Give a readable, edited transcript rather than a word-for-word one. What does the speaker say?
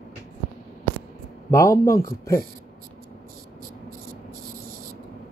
마음만 급해.